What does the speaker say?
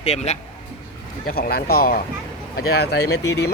เต็มแล้ว เจ้าของร้านก็อาจจะใจไม่ตรีดี